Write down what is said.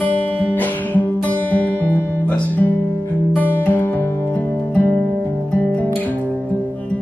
Bless you.